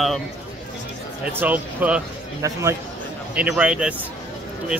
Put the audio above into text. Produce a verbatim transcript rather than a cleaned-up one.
Um, let's hope uh, nothing like any ride that's doing.